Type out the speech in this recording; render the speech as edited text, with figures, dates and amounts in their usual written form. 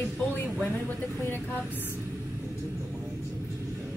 They bully women with the Queen of Cups.